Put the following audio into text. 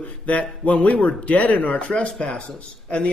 that when we were dead in our trespasses, and the